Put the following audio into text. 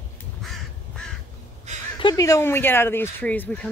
Could be though when we get out of these trees, we come